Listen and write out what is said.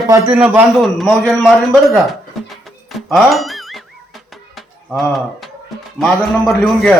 पातीनं बांधून मौजेन मारीन बरं का. हा हा, माझा नंबर लिहून घ्या.